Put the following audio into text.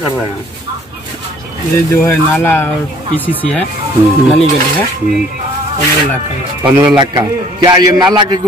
कर रहे हैं? ये जो है नाला और पीसीसी है, नली गली है, 15 लाख का। 15 लाख का। क्या ये नाला के?